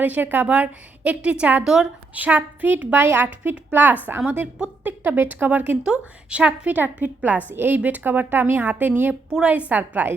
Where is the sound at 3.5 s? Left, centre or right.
Right.